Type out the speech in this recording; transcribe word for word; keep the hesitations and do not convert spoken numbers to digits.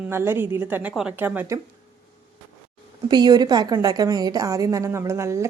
നല്ല രീതിയിൽ തന്നെ കുറയ്ക്കാൻ പറ്റും. അപ്പോൾ ഈ ഒരു പാക്ക് ഉണ്ടാക്കാൻ വേണ്ടിയിട്ട് ആദ്യം തന്നെ നമ്മൾ നല്ല